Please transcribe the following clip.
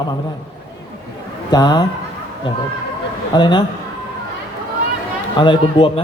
มาไม่ได้ จ๋าอยาก อะไรนะ อะไรบวมๆนะ